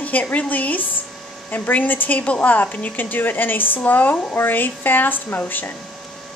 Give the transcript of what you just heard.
Hit release and bring the table up, and you can do it in a slow or a fast motion.